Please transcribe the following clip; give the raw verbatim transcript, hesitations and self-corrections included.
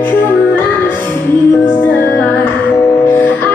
Come around, it feels dark.